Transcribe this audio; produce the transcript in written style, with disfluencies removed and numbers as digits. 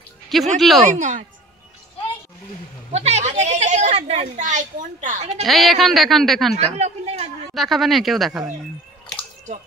কি ফুটলো? এই এখানটা এখানটা এখানটা দেখাবে না, কেউ দেখাবে না।